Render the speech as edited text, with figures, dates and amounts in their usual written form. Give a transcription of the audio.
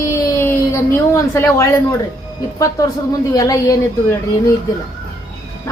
ಈಗ ನೀವು ಒಂದ್ಸಲ ಒಳ್ಳೆ ನೋಡ್ರಿ, 20 ವರ್ಷದ ಮುಂದೆ ಇವೆಲ್ಲ ಏನಿದ್ದು ಹೇಳ್ರಿ? ಏನೂ ಇದ್ದಿಲ್ಲ.